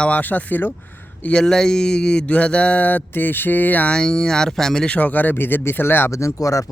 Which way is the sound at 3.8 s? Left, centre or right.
Centre.